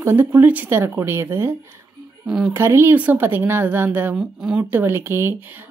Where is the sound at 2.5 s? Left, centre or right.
Right.